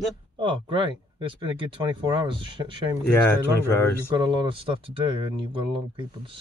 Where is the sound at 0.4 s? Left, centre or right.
Right.